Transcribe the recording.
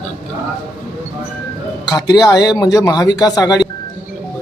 काम केलं. खात्री आहे म्हणजे महाविकास आघाडी.